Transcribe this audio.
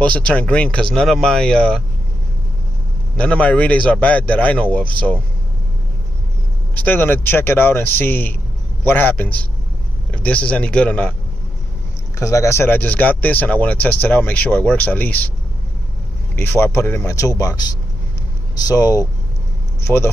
Supposed to turn green because none of my relays are bad that I know of. So still gonna check it out and see what happens, if this is any good or not. Because like I said, I just got this and I want to test it out, make sure it works at least before I put it in my toolbox. So for the